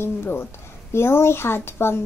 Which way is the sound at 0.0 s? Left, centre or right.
Left.